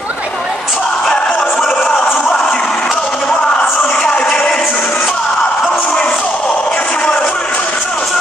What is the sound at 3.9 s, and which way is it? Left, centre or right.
Music, centre.